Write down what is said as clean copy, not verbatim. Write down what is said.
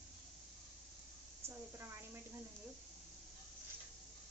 चवीप्रमाणे मीठ घालून घेऊ.